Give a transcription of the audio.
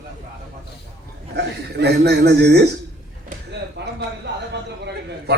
என்ன என்ன என்ன ஜெகதீஷ்?